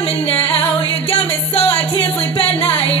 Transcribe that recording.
Me now, you got me so I can't sleep at night.